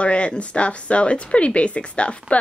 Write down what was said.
it and stuff, so it's pretty basic stuff.